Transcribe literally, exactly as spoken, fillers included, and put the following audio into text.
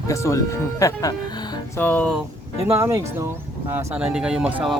Gasol. So, yun mga kamigs, no? Ah, sana hindi kayo magsawa.